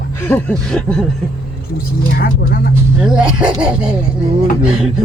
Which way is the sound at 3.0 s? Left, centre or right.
Centre.